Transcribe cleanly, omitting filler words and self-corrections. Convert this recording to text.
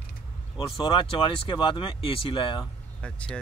और स्वराज 44 के बाद में एसी लाया। अच्छा।